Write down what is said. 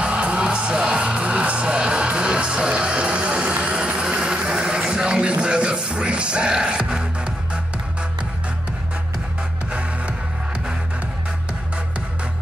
Freaks at, freaks at, freaks at. Tell me where the freaks at.